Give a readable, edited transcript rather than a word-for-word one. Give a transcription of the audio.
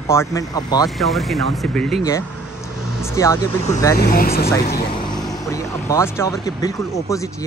Apartment Abbas tower के नाम से बिल्डिंग है, इसके आगे बिल्कुल valley home society है और ये अब्बास टावर के बिल्कुल ऑपोजिट।